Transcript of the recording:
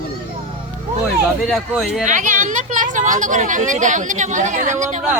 কই ভাবিরা কই? আগে আপনার ফ্ল্যাশটা বন্ধ করেন, আপনারটা বন্ধ করেন, আপনারটা।